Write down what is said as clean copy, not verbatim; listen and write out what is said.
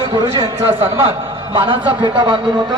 गुरुजी यांचा सन्मान मानाचा फेटा बांधून होतो.